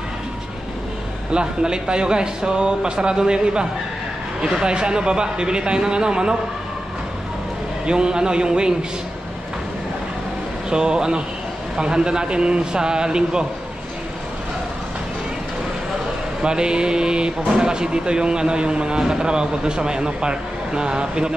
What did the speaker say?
Ala, nalate tayo guys. So pasarado na yung iba. Dito tayo sa ano, baba. Bibili tayo ng ano, manok. Yung ano, yung wings. So ano, panghanda natin sa linggo. Bali, pupunta kasi dito yung ano, yung mga katrabaho ko dun sa may ano, park na.